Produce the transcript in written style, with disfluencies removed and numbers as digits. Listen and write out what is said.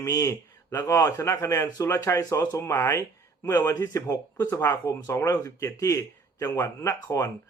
มี แล้วก็ชนะคะแนนสุรชัยสสมหมาย เมื่อวันที่ 16 พฤษภาคม 2567 ที่จังหวัดนคร